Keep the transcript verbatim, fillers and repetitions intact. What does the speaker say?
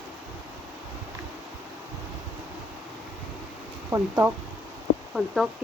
ฝนตก ฝนตก